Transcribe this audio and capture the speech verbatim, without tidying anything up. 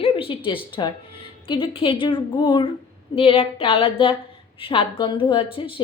বেশি টেস্ট হয়, কিন্তু খেজুর গুড় এর একটা আলাদা স্বাদগন্ধ আছে।